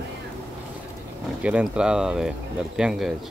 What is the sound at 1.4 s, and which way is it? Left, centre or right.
Speech, centre.